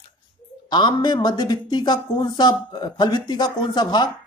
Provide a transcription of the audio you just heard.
आम में मध्य भित्ति का कौन सा, फल भित्ति का कौन सा भाग?